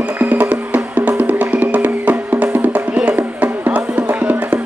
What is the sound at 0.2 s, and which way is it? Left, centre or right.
Music, right.